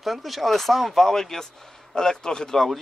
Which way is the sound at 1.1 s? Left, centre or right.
Centre.